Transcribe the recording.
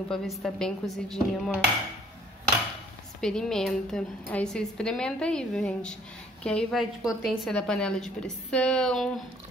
Pra ver se tá bem cozidinho, amor. Experimenta. Aí você experimenta aí, viu, gente? Que aí vai de potência da panela de pressão.